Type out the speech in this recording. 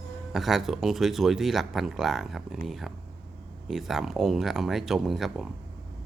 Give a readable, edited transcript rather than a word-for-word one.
ราคาองค์สวยๆที่หลักพันกลางครับอย่างนี้ครับ มี3องค์ครับเอามาให้ชมกันครับผม